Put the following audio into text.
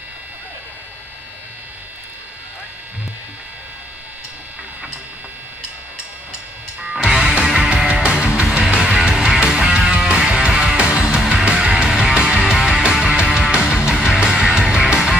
(no speech)